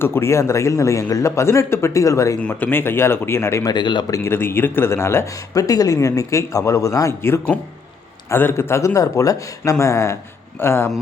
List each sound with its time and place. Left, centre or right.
0.0 s speech: left
2.4 s speech: centre
2.6 s speech: left
3.6 s a man's voice: left
4.2 s speech: left
7.2 s speech: left